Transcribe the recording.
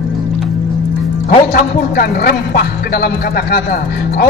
Kau campurkan rempah ke dalam kata-kata. Kau